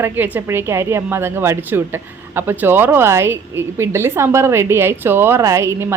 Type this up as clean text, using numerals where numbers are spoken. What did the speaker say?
ഇറക്കി വെച്ചപ്പോഴേക്ക് അരി അമ്മ അതങ്ങ് വടിച്ചു വിട്ട്. അപ്പോൾ ചോറുമായി, ഇപ്പം ഇഡ്ഡലി സാമ്പാർ റെഡിയായി, ചോറായി. ഇനി.